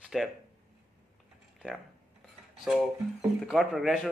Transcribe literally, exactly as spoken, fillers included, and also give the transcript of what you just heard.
Step. Yeah. So the chord progression.